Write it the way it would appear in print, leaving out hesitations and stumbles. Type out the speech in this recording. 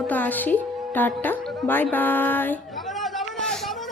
আসি, tata, bye bye.